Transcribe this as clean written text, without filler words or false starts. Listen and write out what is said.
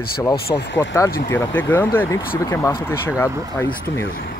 Se lá o sol ficou a tarde inteira pegando, é bem possível que a máxima tenha chegado a isto mesmo.